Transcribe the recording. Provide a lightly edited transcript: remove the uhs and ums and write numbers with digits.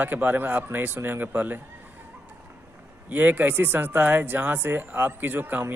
के बारे में आप नहीं सुने होंगे पहले। ये एक ऐसी संस्था है जहां से आपकी जो कामयाबी।